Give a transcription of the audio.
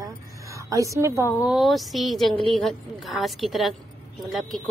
और इसमें बहुत सी जंगली घास की तरह मतलब कि।